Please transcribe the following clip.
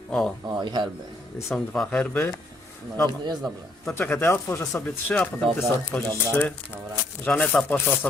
O, O, i herby. I są dwa herby. Dobra. No, jest dobrze. To czekaj, to ja otworzę sobie trzy, a potem ty sobie otworzysz trzy. Dobra. Żaneta poszła sobie.